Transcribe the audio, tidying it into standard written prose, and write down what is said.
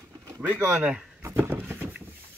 We're gonna